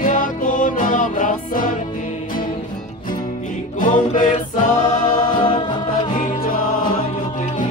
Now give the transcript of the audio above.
Con abrazarte y conversar, tanta dicha yo.